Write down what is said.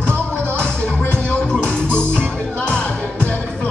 Come with us and bring your crew. We'll keep it live and let it flow.